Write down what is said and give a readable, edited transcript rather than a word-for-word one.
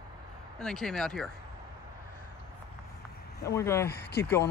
And then came out here. And we're going to keep going.